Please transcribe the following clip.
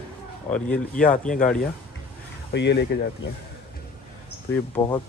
और ये आती हैं गाड़ियाँ और ये लेके जाती हैं। तो ये बहुत।